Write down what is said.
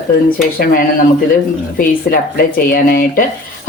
അതിന് ശേഷം വേണം നമുക്കിത് ഫേസിൽ അപ്ലൈ ചെയ്യാനായിട്ട്.